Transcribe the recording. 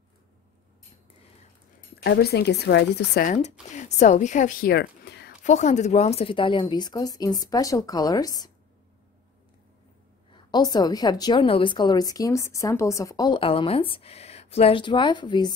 Everything is ready to send. So we have here 400 grams of Italian viscose in special colors. Also, we have journal with colored schemes, samples of all elements, flash drive with